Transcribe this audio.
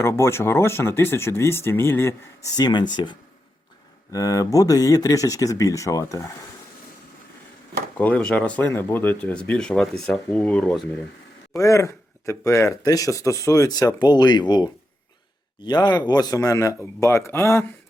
Робочого розчину 1200 мілісіменсів. Буду її трішечки збільшувати, коли вже рослини будуть збільшуватися у розмірі. Тепер те, що стосується поливу. Ось у мене бак А.